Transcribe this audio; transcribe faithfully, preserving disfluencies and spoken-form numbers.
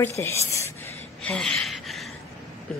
This.